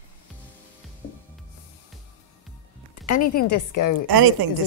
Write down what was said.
Anything disco. Anything